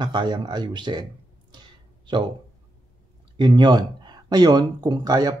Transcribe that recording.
Na kayang ayusin. So, yun yon. Ngayon, kung kaya